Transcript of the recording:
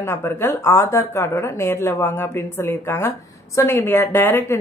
நபர்கள் ஆதார் கார்டோட நேரில் வாங்க அப்படின்னு சொல்லியிருக்காங்க. ஸோ நீங்கள் டைரக்ட்.